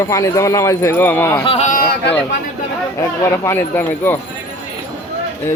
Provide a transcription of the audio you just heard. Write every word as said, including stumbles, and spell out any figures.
পানির দামে নামাইছে গো মামা, একবারে পানির দামে গো।